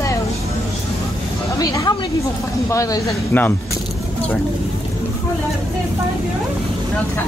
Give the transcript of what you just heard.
I mean, how many people fucking buy those anyway? None. Sorry. Okay.